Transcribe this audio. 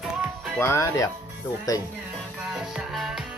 Quá đẹp cái cuộc tình.